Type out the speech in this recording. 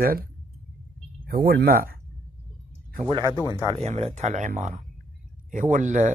هو الماء، هو العدو نتاع العمارة، هو.